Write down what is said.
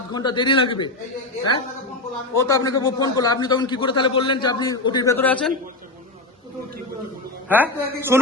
ঘন্টা দেরি লাগবে। হ্যাঁ, ও তো আপনাকে ফোন করলো, আপনি তখন কি করে তাহলে বললেন যে আপনি ওটির ভেতরে আছেন? হ্যাঁ।